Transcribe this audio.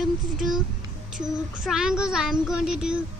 To do two triangles. I'm going to do